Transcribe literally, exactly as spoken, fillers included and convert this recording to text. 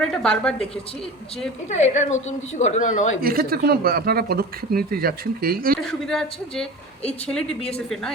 এটা বারবার দেখেছি যে এটা এটা নতুন কিছু ঘটনা নয়। এক্ষেত্রে কোনো আপনারা পদক্ষেপ নিতে যাচ্ছেন কি? এই একটা সুবিধা আছে যে এই ছেলেটি বিএসএফ এ না।